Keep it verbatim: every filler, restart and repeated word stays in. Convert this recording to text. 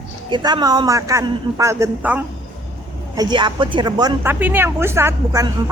Kita mau makan empal gentong Haji Aput Cirebon, tapi ini yang pusat, bukan empal.